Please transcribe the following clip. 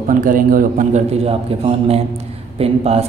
Open करेंगे और open करते ही जो आपके फ़ोन में पिन पास।